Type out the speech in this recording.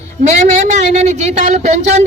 మేమేమి ఆయనని జీతాలు పెంచండి.